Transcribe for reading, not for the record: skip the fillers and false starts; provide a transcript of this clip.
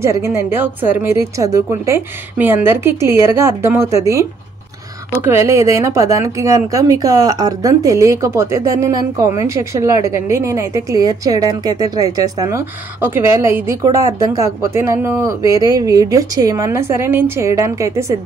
జరిగిందండి. ఒకసారి మీరు ఇది చదువుకుంటే మీ అందరికీ క్లియర్గా అర్థమవుతుంది. ఒకవేళ ఏదైనా పదానికి కనుక మీకు అర్థం తెలియకపోతే దాన్ని నన్ను కామెంట్ సెక్షన్లో అడగండి, నేనైతే క్లియర్ చేయడానికి అయితే ట్రై చేస్తాను. ఒకవేళ ఇది కూడా అర్థం కాకపోతే నన్ను వేరే వీడియో చేయమన్నా సరే నేను చేయడానికైతే సిద్ధ.